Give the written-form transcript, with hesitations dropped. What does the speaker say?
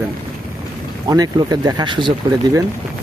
অনেক লোকের দেখার সুযোগ করে দিবেন।